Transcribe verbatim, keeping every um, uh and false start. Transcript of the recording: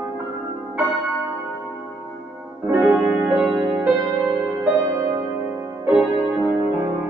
(no speech)